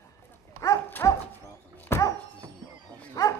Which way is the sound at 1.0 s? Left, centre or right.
Left.